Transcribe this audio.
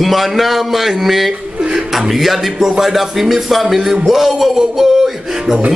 Woman nah mind me. And me a the provider for me family. Whoa, whoa, whoa, whoa. No.